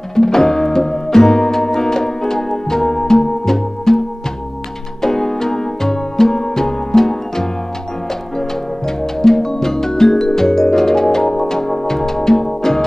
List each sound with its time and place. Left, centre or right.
0.1 s music: centre
5.0 s music: centre